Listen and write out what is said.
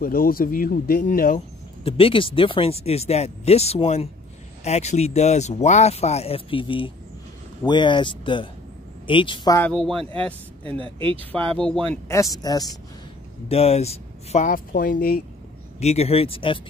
For those of you who didn't know, the biggest difference is that this one actually does Wi-Fi FPV, whereas the H501S and the H501SS does 5.8 gigahertz FPV.